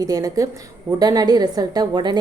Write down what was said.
இது எனக்கு உடனடி ரிசல்ட்டை உடனே.